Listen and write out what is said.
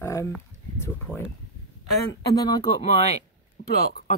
To a point. And then I got my block. I